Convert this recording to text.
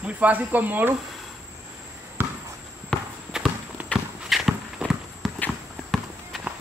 Muy fácil con Moru.